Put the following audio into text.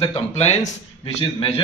The compliance which is measured.